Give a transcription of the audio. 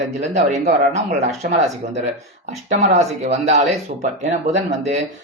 அஞ்சுலேருந்து அவர் எங்கே வர்றாருன்னா உங்களோட அஷ்டம ராசிக்கு வந்துடுறாரு. அஷ்டம ராசிக்கு வந்தாலே சூப்பர். ஏன்னா புதன் வந்து